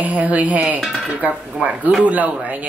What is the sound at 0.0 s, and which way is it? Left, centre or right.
Speech, right.